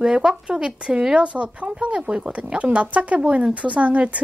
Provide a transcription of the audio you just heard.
외곽 쪽이 들려서 평평해 보이거든요. 좀 납작해 보이는 두상을